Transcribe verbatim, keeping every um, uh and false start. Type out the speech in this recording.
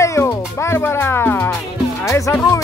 Bárbara, a esa rubia.